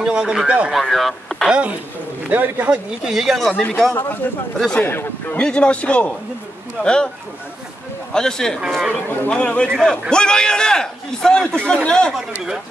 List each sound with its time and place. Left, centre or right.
0.0 s speech: centre
0.7 s speech: centre
1.5 s speech: centre
2.7 s speech: centre
3.5 s a man's voice: centre
5.4 s a man's voice: centre
8.1 s a man's voice: centre
8.5 s speech: centre
9.3 s a man's voice: centre